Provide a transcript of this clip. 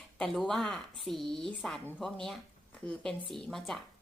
แต่รู้ว่าสีสันพวกนี้คือเป็นสีมาจาก